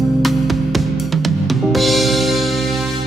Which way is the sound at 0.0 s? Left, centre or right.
Centre.